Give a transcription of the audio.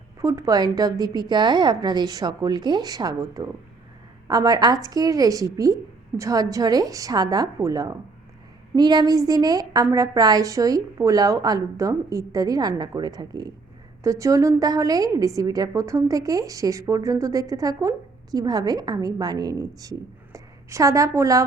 Food point of দীপিকায় আপনাদের সকলকে স্বাগত। আমার আজকের রেসিপি ঝরঝরে সাদা পোলাও। নিরামিষ দিনে আমরা প্রায়শই পোলাও, আলুরদম ইত্যাদি রান্না করে থাকি। তো চলুন তাহলে রেসিপিটা প্রথম থেকে শেষ পর্যন্ত দেখতে থাকুন কিভাবে আমি বানিয়ে নিচ্ছি সাদা পোলাও।